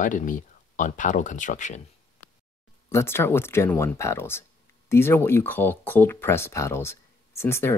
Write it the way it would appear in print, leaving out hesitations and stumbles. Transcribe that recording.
Guided me on paddle construction. Let's start with Gen 1 paddles. These are what you call cold pressed paddles. Since they're